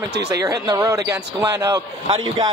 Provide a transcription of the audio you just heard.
Tuesday, you're hitting the road against GlenOak. How do you guys